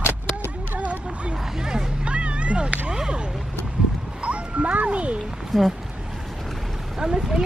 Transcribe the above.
There's a whole bunch of mosquitoes. Okay. Mommy. A mosquito.